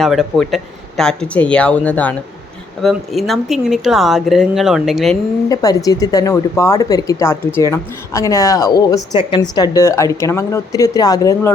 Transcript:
അവിടെ പോയിട്ട് ടാറ്റു ചെയ്യാവുന്നതാണ്. അപ്പം നമുക്കിങ്ങനെയൊക്കെയുള്ള ആഗ്രഹങ്ങളുണ്ടെങ്കിൽ, എന്റെ പരിചയത്തിൽ തന്നെ ഒരുപാട് പേർക്ക് ടാറ്റു ചെയ്യണം, അങ്ങനെ സെക്കൻഡ് സ്റ്റഡ് അടിക്കണം, അങ്ങനെ ഒത്തിരി ഒത്തിരി ആഗ്രഹങ്ങളുള്ള.